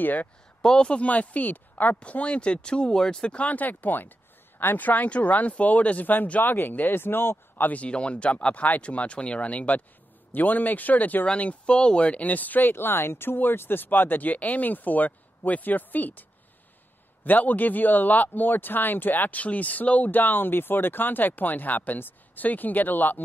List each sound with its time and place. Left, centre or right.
0.0 s speech: left
0.6 s speech: centre; by 2.0 s left
2.0 s speech: left
7.7 s speech: left
11.3 s speech: left